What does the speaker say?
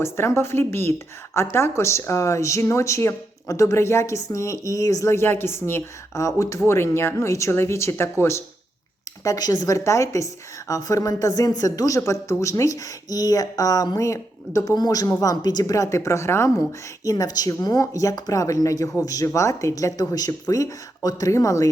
Тромбофлебіт, а також жіночі доброякісні і злоякісні утворення, ну і чоловічі також. Так що звертайтесь, ферментазин – це дуже потужний, і ми допоможемо вам підібрати програму і навчимо, як правильно його вживати для того, щоб ви отримали.